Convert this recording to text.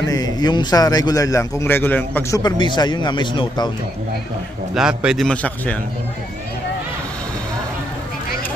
Ano eh, yung sa regular lang, kung regular, pag super visa, yun nga may Snowtown. Lahat pwede masakyan.